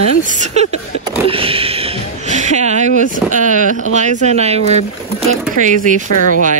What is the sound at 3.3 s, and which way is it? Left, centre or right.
Speech, right.